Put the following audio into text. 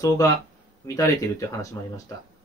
層が乱れているという話もありました。